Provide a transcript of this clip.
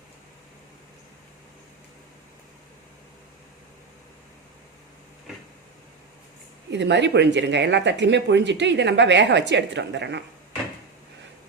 இது மாதிரி புழிஞ்சிருங்க. எல்லா தட்டுலையுமே புழிஞ்சிட்டு இதை நம்ம வேக வச்சு எடுத்துகிட்டு வந்துடணும்.